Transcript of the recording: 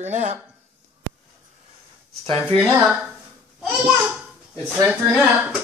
Your nap. It's time for your nap. It's time for your nap.